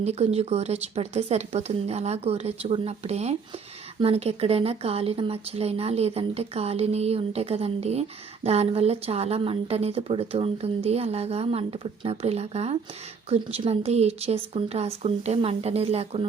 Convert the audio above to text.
కొంచెం గోరెచ్చ పెడితే సరిపోతుంది. అలా గోరెచ్చగున్నప్పుడే మనకి ఎక్కడైనా కాలిన మచ్చలైనా లేదంటే కాలినవి ఉంటాయి కదండి, దానివల్ల చాలా మంట అనేది పుడుతూ ఉంటుంది. అలాగా మంట పుట్టినప్పుడు ఇలాగా కొంచెం అంతా హీట్ చేసుకుంటూ రాసుకుంటే మంట అనేది లేకుండా.